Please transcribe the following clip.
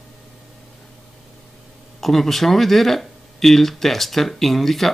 Come possiamo vedere, il tester indica